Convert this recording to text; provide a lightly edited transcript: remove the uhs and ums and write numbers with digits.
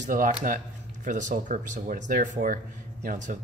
The lock nut for the sole purpose of what it's there for, you know, to